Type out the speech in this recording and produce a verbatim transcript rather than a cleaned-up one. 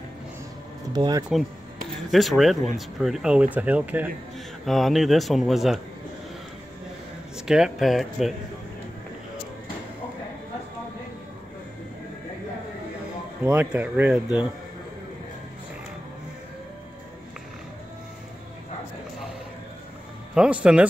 The black one. This red one's pretty. Oh, it's a Hellcat. Oh, I knew this one was a Scat Pack, but I like that red though. Austin, this